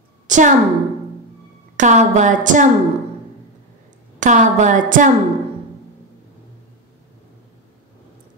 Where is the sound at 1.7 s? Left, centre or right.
Right.